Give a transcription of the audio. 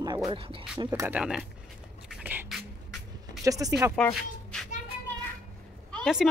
My word. Okay, let me put that down there. Okay. Just to see how far. Y'all see my